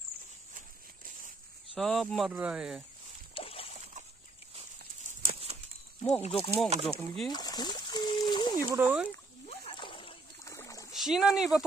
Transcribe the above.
सब मर रहा है। Mo ong·jok, mo ong·jok nigi. Nibo doi. Sina niba.